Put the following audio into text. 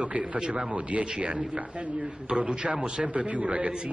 Che facevamo 10 anni fa. Produciamo sempre più ragazzini.